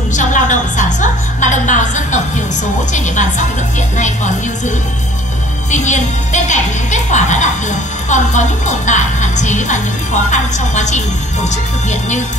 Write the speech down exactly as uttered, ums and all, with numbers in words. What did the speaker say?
Trong lao động sản xuất mà đồng bào dân tộc thiểu số trên địa bàn xã Hồng Đức hiện nay còn lưu giữ. Tuy nhiên, bên cạnh những kết quả đã đạt được, còn có những tồn tại, hạn chế và những khó khăn trong quá trình tổ chức thực hiện như.